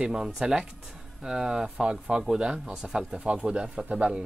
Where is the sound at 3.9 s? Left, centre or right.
Right.